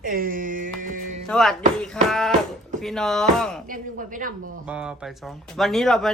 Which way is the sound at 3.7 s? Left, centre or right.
Right.